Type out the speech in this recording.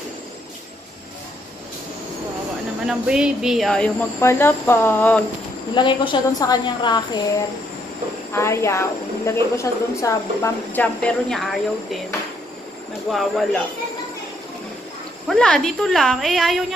Wawa naman ang baby. Ayaw magpalapag. Nilagay ko siya doon sa kanyang rocker. Ayaw. Nilagay ko siya doon sa jumper niya. Ayaw din. Nagwawala. Wala, dito lang. Eh, ayaw niya.